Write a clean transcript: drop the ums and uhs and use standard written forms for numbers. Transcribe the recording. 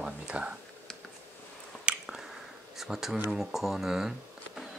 합니다. 스마트 리모컨은.